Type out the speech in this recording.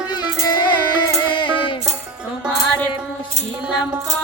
রে। তোমারে পুষিলাম।